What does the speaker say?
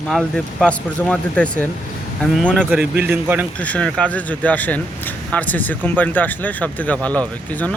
মালদ্বীপ পাসপোর্ট জমা দিতেছেন, আমি মনে করি বিল্ডিং কনস্ট্রাকশনের কাজে যদি আসেন, আরসিসি কোম্পানিতে আসলে সব থেকে ভালো হবে। কী জন্য?